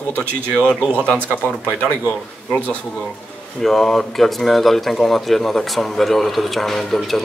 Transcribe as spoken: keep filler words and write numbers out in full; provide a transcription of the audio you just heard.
Otočit, že jo, dlouhatánská powerplay, dali gól, bylo to za svůj gól. Jo, jak sme dali ten gól na tri jedna, tak som veril, že to dotiahneme do víťazného.